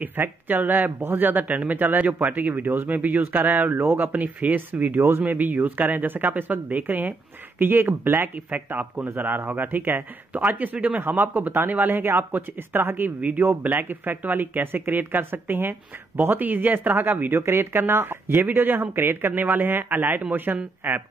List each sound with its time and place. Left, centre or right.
0.0 s speech: right
20.8 s speech: right